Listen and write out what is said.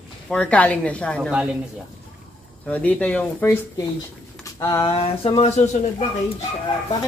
For culling na siya, no? Culling na siya. So dito yung first cage. Sa mga susunod na cage, bakit